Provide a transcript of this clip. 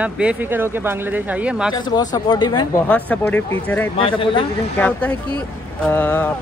आप बेफिक्र होकर बांग्लादेश आइए। मार्क्स बहुत सपोर्टिव है, बहुत सपोर्टिव टीचर है, इतने सपोर्टिव टीचर। क्या होता है कि